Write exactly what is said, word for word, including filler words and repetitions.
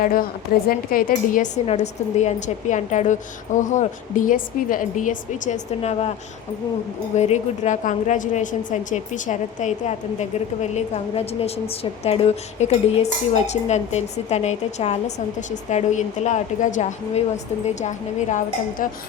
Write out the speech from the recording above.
ప్రెజెంట్కి అయితే డిఎస్సి నడుస్తుంది అని చెప్పి అంటాడు. ఓహో, డిఎస్పి డిఎస్పి చేస్తున్నావా, వెరీ గుడ్ రా, కంగ్రాచులేషన్స్ అని చెప్పి శరత్ అయితే అతని దగ్గరకు వెళ్ళి కంగ్రాచులేషన్స్ చెప్తాడు. ఇక డిఎస్పి వచ్చిందని తెలిసి తనైతే చాలా సంతోషిస్తాడు. ఇంతలో అటుగా జాహ్నవి వస్తుంది. జాహ్నవి రావటంతో.